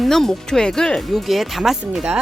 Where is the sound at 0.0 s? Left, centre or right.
Centre.